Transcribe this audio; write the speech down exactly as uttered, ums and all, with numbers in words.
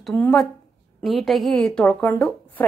ತುಂಬ ನೀಟಾಗಿ ತೊಳ್ಕೊಂಡು ಫ್ರೈ.